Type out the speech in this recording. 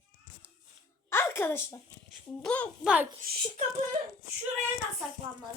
Arkadaşlar, bu bak şu kapı şuraya da saklanmalı.